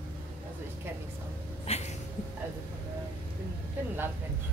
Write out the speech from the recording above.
Also ich kenne nichts anderes. Also von daher, ich bin ein Landmensch.